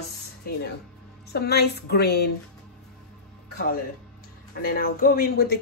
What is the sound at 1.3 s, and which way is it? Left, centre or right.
Speech, left.